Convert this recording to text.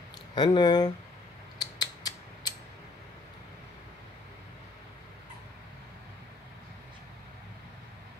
Hana.